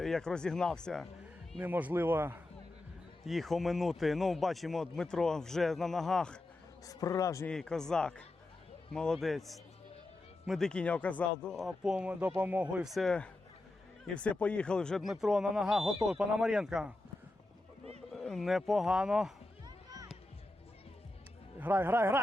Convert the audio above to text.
Як розігнався, неможливо їх оминути. Ну, бачимо, Дмитро вже на ногах, справжній козак. Молодець. Медикиня оказав допомогу і все. І все, поїхали. Вже Дмитро на ногах готовий. Пономаренко. Непогано. Грай, грай, грай.